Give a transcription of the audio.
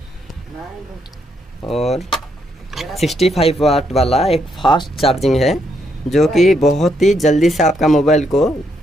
और 65 वाट वाला एक फास्ट चार्जिंग है, जो कि बहुत ही जल्दी से आपका मोबाइल को।